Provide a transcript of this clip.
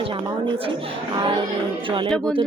জামাও নিয়েছি আর জলের বোতল।